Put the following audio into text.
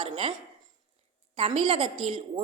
பாருங்க, தமிழகத்தில்.